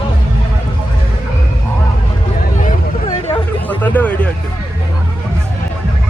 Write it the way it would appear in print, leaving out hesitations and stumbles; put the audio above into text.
തന്നെ പേടിയായിട്ട്.